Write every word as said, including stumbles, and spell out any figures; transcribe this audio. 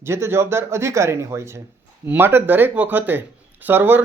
જે તે જવાબદાર અધિકારીની હોય છે. માટે દરેક વખતે સર્વર.